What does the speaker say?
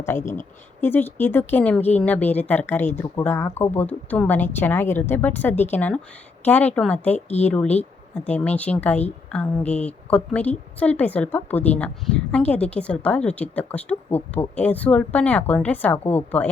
ಇದ್ದೀನಿ. ಇದಕ್ಕೆ ನಿಮಗೆ ಇನ್ನೂ ಬೇರೆ ತರಕಾರಿ ಇದ್ದರೂ ಕೂಡ ಹಾಕೋಬೋದು, ತುಂಬಾ ಚೆನ್ನಾಗಿರುತ್ತೆ. ಬಟ್ ಸದ್ಯಕ್ಕೆ ನಾನು ಕ್ಯಾರೆಟು ಮತ್ತು ಈರುಳ್ಳಿ ಮತ್ತು ಮೆಣಸಿನ್ಕಾಯಿ, ಹಾಗೆ ಕೊತ್ತಂಬರಿ, ಸ್ವಲ್ಪ ಸ್ವಲ್ಪ ಪುದೀನ, ಹಾಗೆ ಅದಕ್ಕೆ ಸ್ವಲ್ಪ ರುಚಿಗೆ ತಕ್ಕಷ್ಟು ಉಪ್ಪು, ಸ್ವಲ್ಪನೇ ಹಾಕೊಂಡ್ರೆ ಸಾಕು ಉಪ್ಪು.